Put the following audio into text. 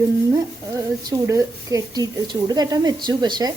ഒന്ന് ചൂട് കയറ്റാൻ വെച്ചു. പക്ഷേ.